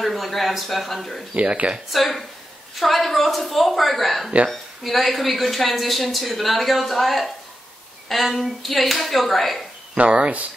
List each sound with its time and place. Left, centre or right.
0.0 s speech: centre
1.3 s speech: right
1.9 s speech: centre
9.9 s speech: right